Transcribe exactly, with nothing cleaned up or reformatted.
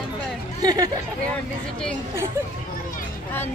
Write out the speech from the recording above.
We are visiting. And.